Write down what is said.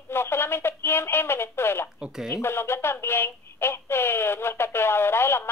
No solamente aquí en Venezuela, en Colombia también, nuestra creadora de la